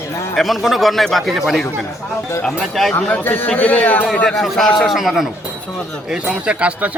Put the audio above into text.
এমন কোনো ঘর নাই বাকি যে পানি ঢোকে না। আমরা চাই যে অতি শীঘ্রই এটার সমস্যার সমাধান হোক, এই সমস্যার কাজটা।